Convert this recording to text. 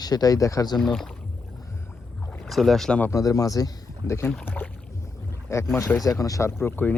সেটাই দেখার জন্য চলে আসলাম আপনাদের মাঝে। দেখেন, এক মাস হয়েছে এখনো সার প্রয়োগ করিনি।